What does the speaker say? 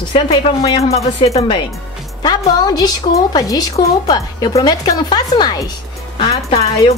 Senta aí pra mamãe arrumar você também. Tá bom, desculpa, desculpa. Eu prometo que eu não faço mais. Ah, tá. Eu